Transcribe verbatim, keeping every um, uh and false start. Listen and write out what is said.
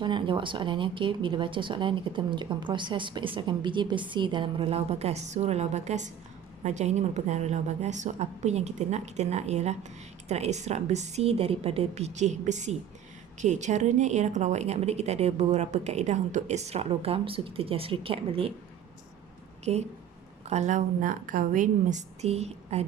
Nak jawab soalannya, okey, bila baca soalan dia kata menunjukkan proses pengekstrakan biji besi dalam relau bagas. So relau bagas, rajah ini merupakan relau bagas. So apa yang kita nak, kita nak ialah kita nak ekstrak besi daripada bijih besi. Okey, caranya ialah kalau awak ingat balik, kita ada beberapa kaedah untuk ekstrak logam. So kita just recap balik. Okey, kalau nak kahwin mesti ada.